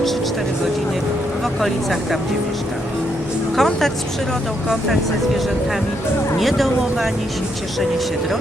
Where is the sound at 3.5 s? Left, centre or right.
Centre.